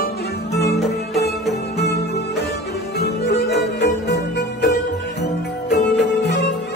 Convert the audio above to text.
(no speech)